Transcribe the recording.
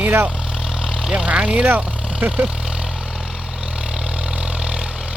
นี้แล้ว เลี้ยงหางนี้แล้ว